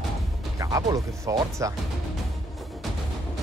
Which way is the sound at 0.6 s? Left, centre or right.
Centre.